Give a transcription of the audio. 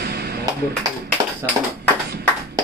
November 2 செம.